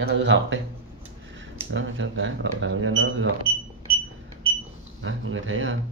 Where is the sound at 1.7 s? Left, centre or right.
Right.